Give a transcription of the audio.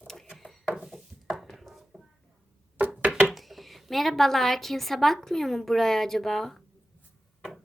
Merhabalar, kimse bakmıyor mu buraya acaba?